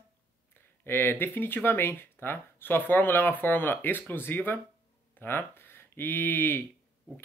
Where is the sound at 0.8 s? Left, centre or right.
Left.